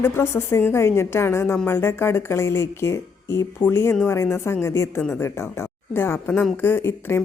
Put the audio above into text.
Processing കഴിഞ്ഞിട്ടാണ് നമ്മളുടെയൊക്കെ അടുക്കളയിലേക്ക് ഈ പുളി എന്ന് പറയുന്ന സംഗതി എത്തുന്നത് കേട്ടോ. ഇതാ അപ്പം നമുക്ക് ഇത്രയും.